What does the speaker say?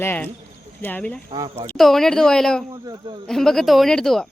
അല്ലേ? രാവിലെ തോണി എടുത്ത് പോയാലോ? നമുക്ക് തോണി എടുത്ത് പോവാം.